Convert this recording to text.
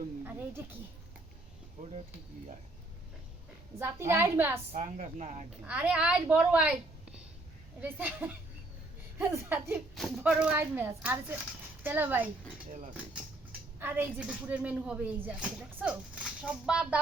আর এইটা কি? জাতির আইর মাছ। আরে আইর, বড় আইর, এটা জাতির বড় আইর মাছ। আর হচ্ছে তেলাবাই। আর এই যে দুপুরের মেনু হবে এই যে আজকে, দেখছো সব বাদ।